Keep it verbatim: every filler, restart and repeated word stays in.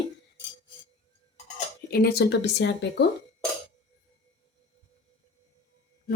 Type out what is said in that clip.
ಎಣ್ಣೆ ಸ್ವಲ್ಪ ಬಿಸಿ ಆಗಬೇಕು.